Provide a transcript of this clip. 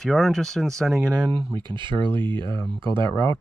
If you are interested in sending it in, we can surely go that route.